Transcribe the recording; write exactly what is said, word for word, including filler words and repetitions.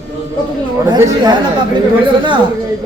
হ্যাঁ, না, পাবলিক ধরছে না।